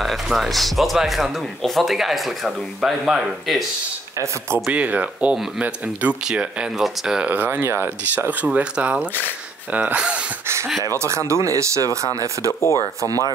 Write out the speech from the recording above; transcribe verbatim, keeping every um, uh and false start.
Echt nice. Wat wij gaan doen, of wat ik eigenlijk ga doen bij Myron, is even proberen om met een doekje en wat uh, Ranja die zuigzoen weg te halen. Uh, nee, wat we gaan doen is, uh, we gaan even de oor van Myron.